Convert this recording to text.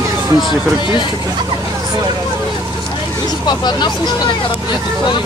Технические характеристики. Вижу, папа, одна пушка на корабле.